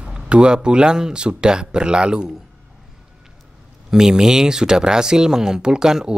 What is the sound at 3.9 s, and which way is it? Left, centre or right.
Speech, centre.